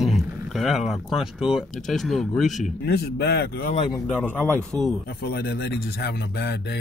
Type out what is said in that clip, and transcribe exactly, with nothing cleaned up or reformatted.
Mm. Okay, that had a lot of crunch to it. It tastes a little greasy. And this is bad because I like McDonald's. I like food. I feel like that lady just having a bad day.